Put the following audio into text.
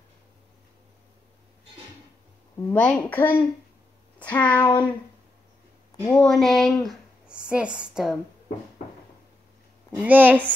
Wenkam Town Warning System. This.